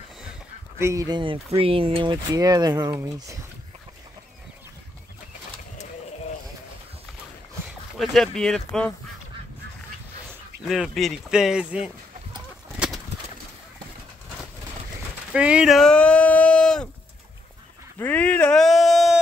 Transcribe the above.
Feeding and freeing with the other homies. What's up, beautiful? Little bitty pheasant. Freedom! Freedom!